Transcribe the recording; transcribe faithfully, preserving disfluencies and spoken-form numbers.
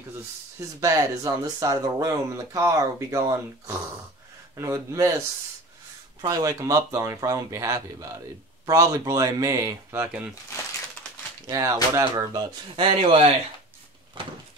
Because his, his bed is on this side of the room, and the car would be going, and it would miss. Probably wake him up, though, and he probably won't be happy about it. He'd probably blame me. Fucking, yeah, whatever, but anyway.